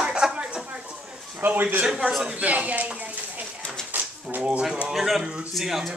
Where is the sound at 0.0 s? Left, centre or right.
Centre.